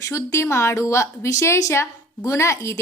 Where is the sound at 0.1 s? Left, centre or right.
Left.